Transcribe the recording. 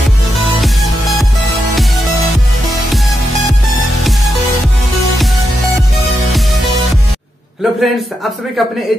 Hello friends, आप सभी का अपने।